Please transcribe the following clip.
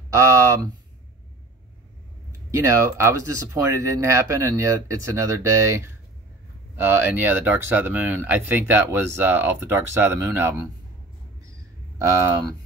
You know, I was disappointed it didn't happen, and yet it's another day. And yeah, The Dark Side of the Moon. I think that was off the Dark Side of the Moon album.